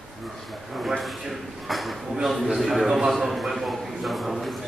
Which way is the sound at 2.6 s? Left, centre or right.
Centre.